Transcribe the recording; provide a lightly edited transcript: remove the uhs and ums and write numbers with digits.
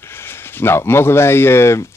Nou, mogen wij...